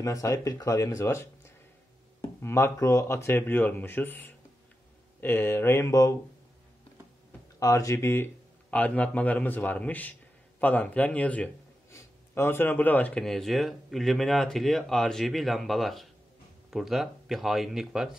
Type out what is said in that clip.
Sahip bir klavyemiz var. Makro atayabiliyormuşuz. Rainbow RGB aydınlatmalarımız varmış falan filan yazıyor. Ondan sonra burada başka ne yazıyor? Illuminati'li RGB lambalar. Burada bir hainlik var.